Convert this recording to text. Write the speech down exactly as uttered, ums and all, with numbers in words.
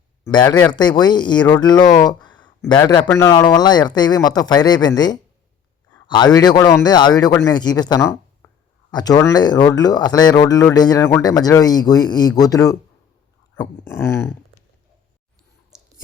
Battery earth అయిపోయి ఈ రోడ్లలో battery up and down అవడం వల్ల ఎర్త్ అయిపోయి మొత్తం ఫైర్ అయిపోయింది. ఆ వీడియో కూడా ఉంది, ఆ వీడియో కూడా మీకు చూపిస్తాను. ఆ చూడండి రోడ్లు, అసలే రోడ్లు డేంజర్ అనుకుంటే మధ్యలో ఈ గొయ్యి, ఈ గోతులు. ఉమ్.